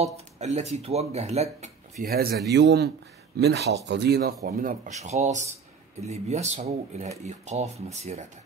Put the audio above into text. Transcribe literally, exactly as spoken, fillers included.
التي توجه لك في هذا اليوم من حاقدينك ومن الأشخاص اللي بيسعوا إلى إيقاف مسيرتك.